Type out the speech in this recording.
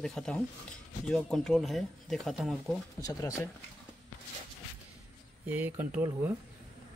दिखाता हूँ जो अब कंट्रोल है, दिखाता हूँ आपको अच्छा तरह से। ये कंट्रोल हुआ।